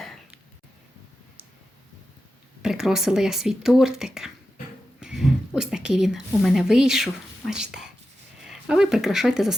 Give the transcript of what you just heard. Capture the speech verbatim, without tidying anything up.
Прикрасила я свій тортик. Ось такий він у мене вийшов, бачите. А ви прикрашайте за.